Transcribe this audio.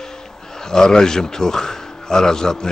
Առայժմ թող հարազատները։